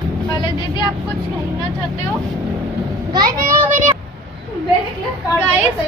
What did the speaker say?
Hello दीदी, आप कुछ कहना चाहते हो? गाइस।